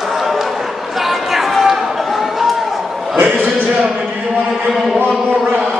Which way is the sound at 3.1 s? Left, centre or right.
Right.